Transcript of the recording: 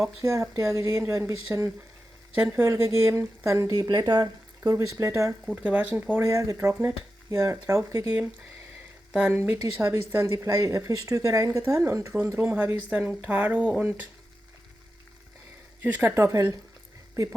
Hier habt ihr ja gesehen, so ein bisschen Senföl gegeben, dann die Blätter, Kürbisblätter, gut gewaschen vorher, getrocknet, hier drauf gegeben. Dann mittig habe ich dann die Fischstücke reingetan und rundherum habe ich dann Taro und Süßkartoffel.